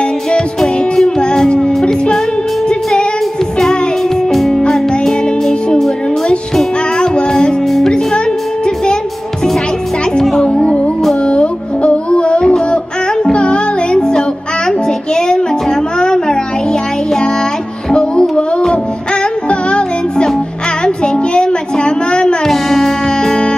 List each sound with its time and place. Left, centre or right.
0.0 s music: left
3.5 s music: centre
7.6 s music: centre
7.9 s music: centre
10.5 s music: left
14.9 s child singing: centre
16.0 s music: centre
19.5 s music: left
20.8 s a sound: left
22.4 s music: centre